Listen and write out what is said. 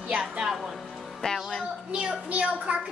Yeah, that one. That one? Neo.